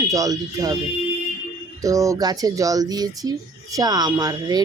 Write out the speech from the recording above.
জল দিতে হবে। তো গাছে জল দিয়েছি, চা আমার রেডি।